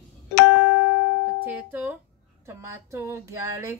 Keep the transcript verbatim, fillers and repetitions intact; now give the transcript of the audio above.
Potato, tomato, garlic.